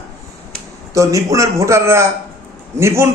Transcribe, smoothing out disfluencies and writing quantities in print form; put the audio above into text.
তো নিপুণের ভোটাররা নিপুণ।